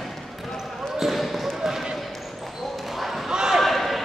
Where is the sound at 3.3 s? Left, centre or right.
Centre.